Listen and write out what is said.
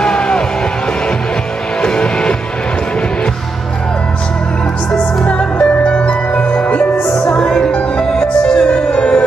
Change this memory inside of you.